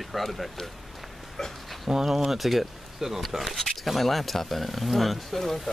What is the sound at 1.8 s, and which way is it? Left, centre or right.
Speech, centre.